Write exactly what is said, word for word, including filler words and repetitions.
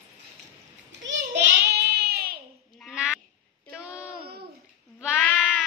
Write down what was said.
Ten, nine, two, one.